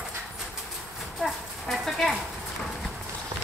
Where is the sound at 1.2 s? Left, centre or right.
Centre.